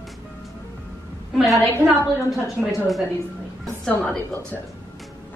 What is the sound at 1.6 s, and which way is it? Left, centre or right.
Speech, left.